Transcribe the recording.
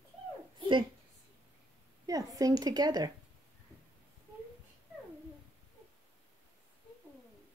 Sing. Yeah, sing together.